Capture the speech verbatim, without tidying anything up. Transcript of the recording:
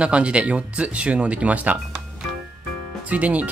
な感じでよっつ収納できました。ついでに。